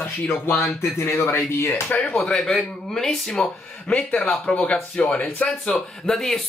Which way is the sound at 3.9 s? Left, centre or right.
Left.